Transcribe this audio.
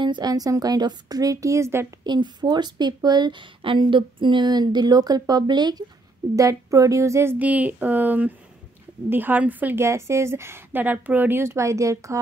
And some kind of treaties that enforce people and the local public that produces the harmful gases that are produced by their.